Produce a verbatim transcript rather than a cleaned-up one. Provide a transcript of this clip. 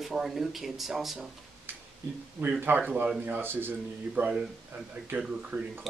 For our new kids also. You, we've talked a lot in the off season. You brought in a, a good recruiting class.